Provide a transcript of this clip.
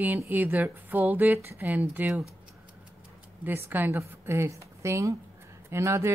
Either fold it and do this kind of thing. Another